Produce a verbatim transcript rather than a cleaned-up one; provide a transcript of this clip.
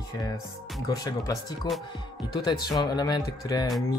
Z gorszego plastiku. I tutaj trzymam elementy, które mi